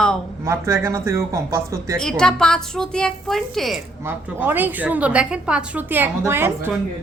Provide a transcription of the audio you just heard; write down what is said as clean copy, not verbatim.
মাত্র 1 আনা থেকেও কম, 5 রতি 1 এটা 5 রতি 1 পয়েন্টের। মাত্র অনেক সুন্দর, দেখেন 5 রতি 1 পয়েন্ট।